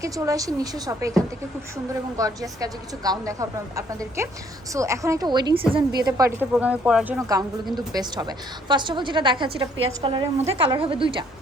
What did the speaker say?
চলে আসি নিশো শপে। এখান থেকে খুব সুন্দর এবং গর্জিয়াস কাজে কিছু গাউন দেখা আপনাদেরকে। সো এখন একটা ওয়েডিং সিজন, বিয়েতে পার্টিতে প্রোগ্রামে পরার জন্য গাউনগুলো কিন্তু বেস্ট হবে। First of all যেটা দেখাচ্ছি এটা পেঁয়াজ কালারের মধ্যে, কালার হবে দুইটা।